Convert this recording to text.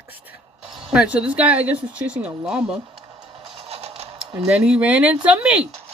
Alright, so this guy, I guess, was chasing a llama. And then he ran into me.